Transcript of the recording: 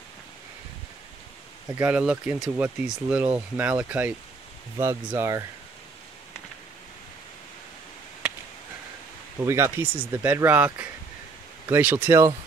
I gotta look into what these little malachite vugs are. But we got pieces of the bedrock, glacial till.